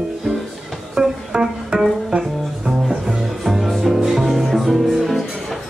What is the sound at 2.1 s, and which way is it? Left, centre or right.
Music, centre.